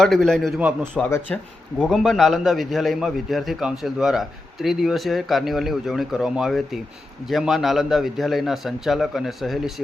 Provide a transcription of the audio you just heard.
DB live ન્યૂઝમાં આપનું સ્વાગત છે. ઘોઘંબા નાલંદા વિદ્યાલયમાં વિદ્યાર્થી કાઉન્સિલ દ્વારા ત્રિદિવસીય કાર્નિવલની ઉજવણી કરવામાં આવી હતી, જેમાં નાલંદા વિદ્યાલયના સંચાલક અને સહેલી.